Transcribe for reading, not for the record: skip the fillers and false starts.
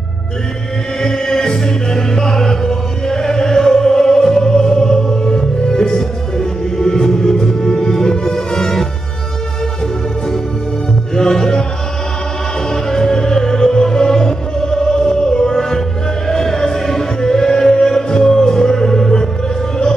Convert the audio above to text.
Y sin embargo quiero que seas feliz. Y allá en el otro mundo, en ese infierno, encuentres.